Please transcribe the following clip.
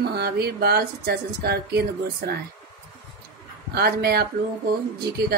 महावीर बाल शिक्षा संस्कार केंद्र गुरसराय। आज मैं आप लोगों को जीके का